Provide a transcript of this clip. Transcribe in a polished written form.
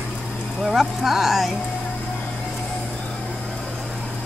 We're up high.